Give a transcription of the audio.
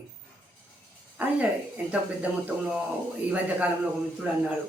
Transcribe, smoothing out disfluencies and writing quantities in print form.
అని ఎంత పెద్ద మొత్తంలో ఈ మధ్య కాలంలో ఒక మిత్రుడు అన్నాడు.